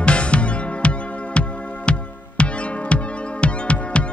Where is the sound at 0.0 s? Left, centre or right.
Left.